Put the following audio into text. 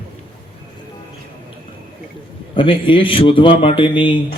અને એ શોધવા માટેની.